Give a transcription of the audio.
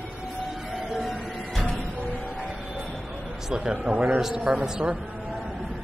Let's look at a Winners department store.